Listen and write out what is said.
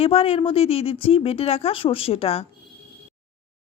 এবার এর মধ্যে দিয়ে দিচ্ছি বেটে রাখা সর্ষেটা।